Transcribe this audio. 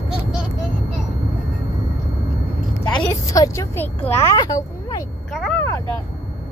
That is such a big laugh. Oh my god.